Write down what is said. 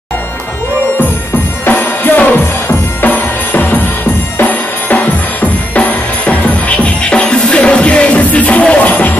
Yo. This is no game, this is war.